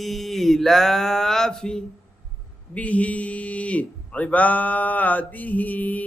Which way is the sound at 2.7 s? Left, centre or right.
Left.